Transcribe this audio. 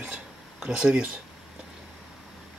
Красавец.